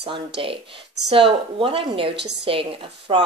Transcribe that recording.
Sunday. So what I'm noticing from